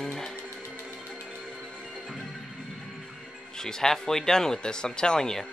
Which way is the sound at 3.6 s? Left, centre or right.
Centre.